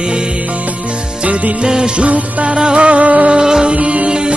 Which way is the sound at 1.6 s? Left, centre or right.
Right.